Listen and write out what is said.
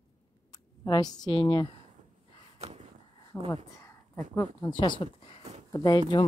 Растение. Вот такой вот. Сейчас вот подойдем.